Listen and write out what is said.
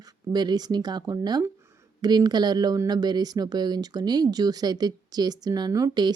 బెర్రీస్ని కాకుండా గ్రీన్ కలర్లో ఉన్న బెర్రీస్ని ఉపయోగించుకొని జ్యూస్ అయితే చేస్తున్నాను. టేస్ట్.